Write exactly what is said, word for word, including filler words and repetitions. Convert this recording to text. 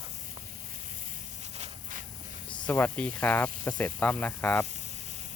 สวัสดีครับ เกษตรต้อมนะครับ